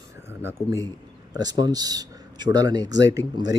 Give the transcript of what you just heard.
నాకు మీ రెస్పాన్స్ చూడాలని exciting, very.